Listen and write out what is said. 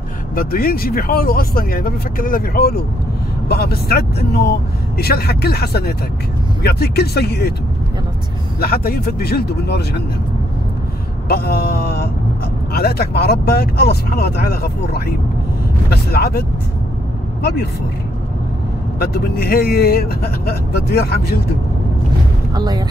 بده ينجي بحاله أصلا، يعني ما بيفكر الا بحاله، بقى مستعد انه يشلحك كل حسناتك ويعطيك كل سيئاته يا لطيف لحتى ينفد بجلده من نار جهنم. بقى علاقتك مع ربك الله سبحانه وتعالى غفور رحيم، بس العبد ما بيغفر، بده بالنهاية بده يرحم جلده. الله يرحم.